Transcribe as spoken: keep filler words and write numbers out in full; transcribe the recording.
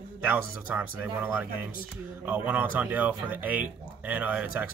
Thousands of times today. Won a lot of games. Uh, one Attondel for the eight, and uh, it attacks.